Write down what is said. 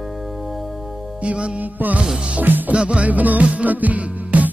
Иван Палыч, давай вновь на «ты».